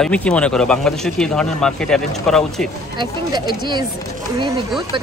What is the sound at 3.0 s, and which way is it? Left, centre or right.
Speech, centre.